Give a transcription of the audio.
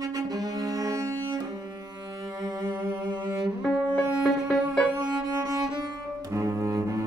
(no speech)